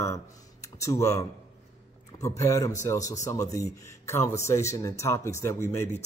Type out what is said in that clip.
To prepare themselves for some of the conversation and topics that we may be